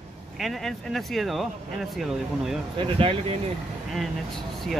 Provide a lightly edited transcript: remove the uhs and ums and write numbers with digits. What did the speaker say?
एनएचसिएल हो, एनएचसिएल हो यो कुन हो यो? NHCL।